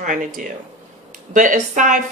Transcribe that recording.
Trying to do. But aside